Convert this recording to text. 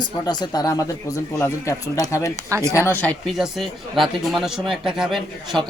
Spot আছে তারা আমাদের ফ্রোজেন কোলাজেন ক্যাপসুলটা খাবেন। এখানেও 60 পিস আছে, রাতে ঘুমানোর সময় একটা খাবেন, সকাল।